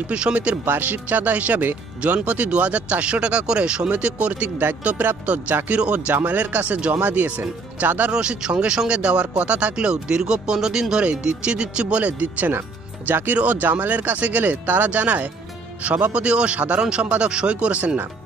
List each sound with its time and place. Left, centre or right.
0.1 s speech: right
8.1 s speech: centre